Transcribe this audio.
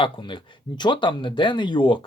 у них? Нічого там ніде не йокає.